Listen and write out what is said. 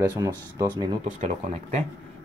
Vez unos 2 minutos que lo conecté.